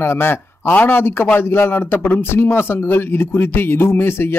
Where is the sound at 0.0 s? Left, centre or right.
Left.